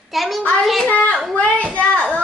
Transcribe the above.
That means I can't wait that long.